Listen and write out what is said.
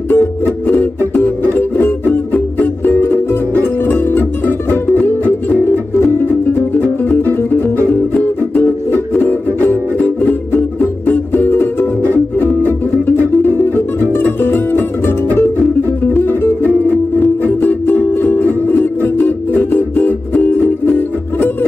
(no speech)